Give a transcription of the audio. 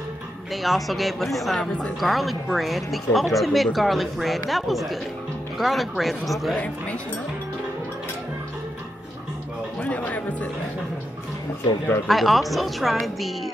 They also gave us some garlic bread, the ultimate garlic bread. That was good. The garlic bread was good. Information up. When have I ever said that? I also tried the